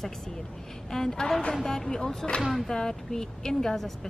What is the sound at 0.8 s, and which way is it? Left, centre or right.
A woman's voice, centre.